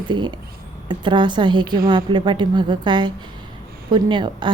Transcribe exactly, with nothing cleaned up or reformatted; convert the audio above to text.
किती त्रास आहे किंवा आपल्या पाठीमागं काय पुण्य.